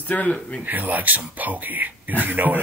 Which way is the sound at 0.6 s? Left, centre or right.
Right.